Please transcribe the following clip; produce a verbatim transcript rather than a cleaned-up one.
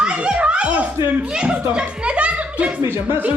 Hayır hayır. Aslı Ümit Niye tutmayacaksın? Neden tutmayacaksın? Tutmayacağım. Ben sana